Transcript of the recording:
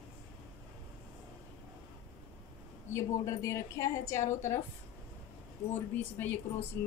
ये बॉर्डर दे रखा है चारों तरफ और बीच में ये क्रॉसिंग।